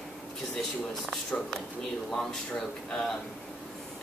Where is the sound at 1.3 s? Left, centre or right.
Centre.